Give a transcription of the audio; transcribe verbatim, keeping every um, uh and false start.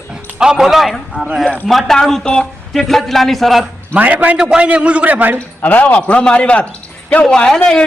હા, બોલો. મટાડું તો કેટલા ચેટલાની શરત? મારે પાસે તો કોઈ નહીં, હું શું કરે પાડું? હવે વાપરો મારી વાત કે વાયને.